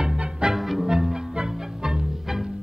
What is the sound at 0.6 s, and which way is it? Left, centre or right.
Music, centre.